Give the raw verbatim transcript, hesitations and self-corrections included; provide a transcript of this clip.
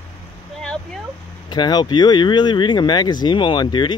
Can I help you? Can I help you? Are you really reading a magazine while on duty?